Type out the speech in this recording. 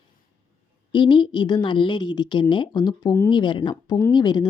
ഇനി ഇത് നല്ല രീതിക്ക് തന്നെ ഒന്ന് പൊങ്ങി വരണം. പൊങ്ങി വരുന്ന